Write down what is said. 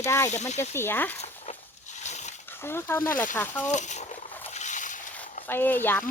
ได้เดี๋ยวมันจะเสีย ซื้อเขานั่นแหละค่ะเขา ไปหยาม